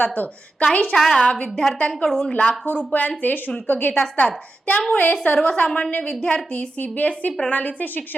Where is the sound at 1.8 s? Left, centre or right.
Centre.